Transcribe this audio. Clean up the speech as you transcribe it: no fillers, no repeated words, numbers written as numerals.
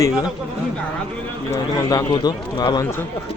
इथं. तुम्हाला दाखवतो बाबांचं.